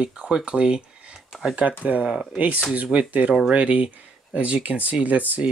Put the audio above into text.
Quickly, I got the ASUS with it already. As you can see, let's see.